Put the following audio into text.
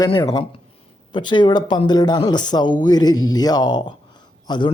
തന്നെ ഇടണം. പക്ഷേ ഇവിടെ പന്തലിടാനുള്ള സൗകര്യമില്ല. അതുകൊണ്ട്.